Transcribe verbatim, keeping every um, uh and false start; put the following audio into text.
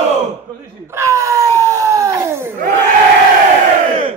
Così sì.